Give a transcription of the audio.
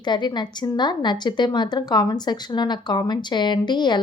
Curry నచ్చిందా? నచ్చితే మాత్రం కామెంట్ సెక్షన్లో నాకు కామెంట్ చేయండి. ఎలా